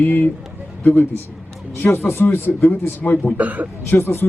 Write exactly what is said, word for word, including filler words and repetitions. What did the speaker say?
І дивитися. Що стосується дивитись в майбутнє, що стосується.